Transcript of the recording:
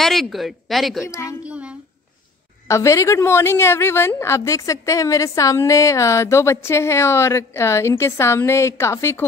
Very good, very good. Thank you ma'am. A very good morning everyone. आप देख सकते हैं मेरे सामने दो बच्चे हैं और इनके सामने एक काफ़ी।